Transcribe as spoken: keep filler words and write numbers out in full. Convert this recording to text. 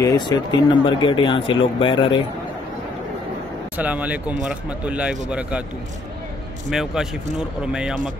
ये इस साइड तीन नंबर गेट, यहाँ से लोग बाहर आ रहे। अस्सलाम वालेकुम वरहमतुल्लाहि वबरकातुहू। मैं काशिफ नूर और मैं यहाँ।